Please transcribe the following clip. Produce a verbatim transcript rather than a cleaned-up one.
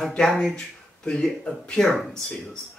How damaged the appearance is.